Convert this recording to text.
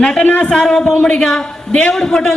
నటనా సార్వభౌముడిగా దేవుడి ఫోటో.